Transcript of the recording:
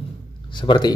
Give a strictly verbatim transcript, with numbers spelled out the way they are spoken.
Seperti